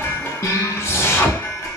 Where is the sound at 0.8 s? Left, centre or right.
Left.